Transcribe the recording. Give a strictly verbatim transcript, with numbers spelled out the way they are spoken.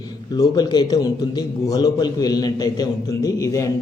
లోపలికి అయితే ఉంటుంది, గుహ లోపలికి వెళ్ళినట్టయితే ఉంటుంది. ఇదే అండి.